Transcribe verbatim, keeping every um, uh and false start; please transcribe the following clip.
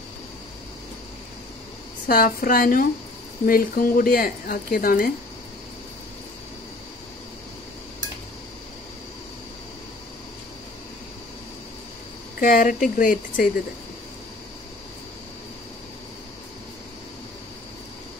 സാഫ്രാനും മിൽക്കും കൂടി ആക്കിയതാണ്. Carrot grate ചെയ്തത്.